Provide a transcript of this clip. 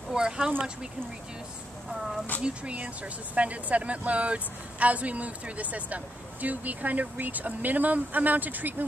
Or how much we can reduce nutrients or suspended sediment loads as we move through the system. Do we kind of reach a minimum amount of treatment?